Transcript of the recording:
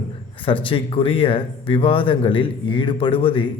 சர்ச்சைக்குரிய விவாதங்களில் ஈடுபடுவது.